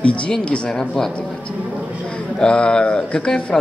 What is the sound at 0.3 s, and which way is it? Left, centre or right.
Speech, centre.